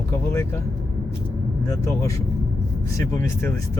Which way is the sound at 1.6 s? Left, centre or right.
Centre.